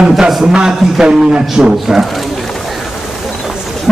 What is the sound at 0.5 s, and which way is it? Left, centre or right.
Speech, centre.